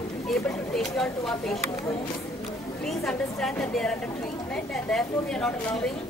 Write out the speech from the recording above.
Able to take you all to our patient rooms. Please understand that they are under treatment and therefore we are not allowing.